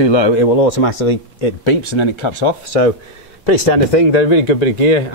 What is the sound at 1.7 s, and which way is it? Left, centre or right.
Speech, left.